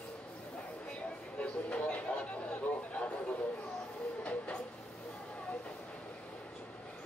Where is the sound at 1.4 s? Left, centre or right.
Left.